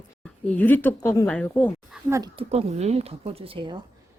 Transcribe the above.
이 유리 뚜껑 말고 항아리 뚜껑을 덮어주세요.